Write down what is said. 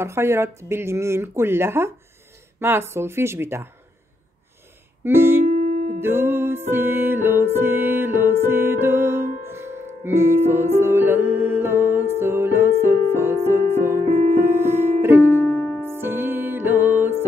خيرت باليمين كلها مع السولفيج بتاعها. مي دو سي لا سي لا سي دو مي فا صول لا صول لا صول فا صول فا مي ري سي لا.